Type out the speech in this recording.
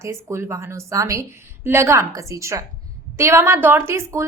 School વાહનો સામે લગામ કસી છે. તેવામાં દોડતી સ્કૂલ